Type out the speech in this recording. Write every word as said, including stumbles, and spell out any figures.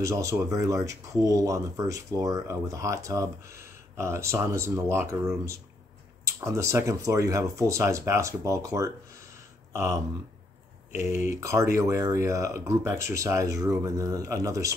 There's also a very large pool on the first floor uh, with a hot tub, uh, saunas in the locker rooms. On the second floor, you have a full-size basketball court, um, a cardio area, a group exercise room, and then another